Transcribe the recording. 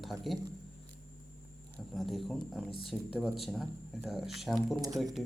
থাকে। আপনারা দেখুন, আমি ছিঁড়তে পারছি না। এটা শ্যাম্পুর মতো একটি।